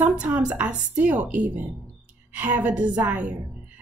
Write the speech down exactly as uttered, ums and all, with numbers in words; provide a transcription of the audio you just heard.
Sometimes I still even have a desire.